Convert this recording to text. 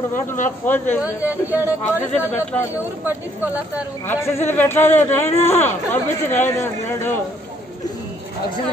మాటలు నాకు ఫోన్ చేసి ఆక్సిజన్ పెట్టాలి, ఆక్సిజన్ పెట్టాలి నాయన, పంపించి నాయన అన్నాడు. ఆక్సిజన్.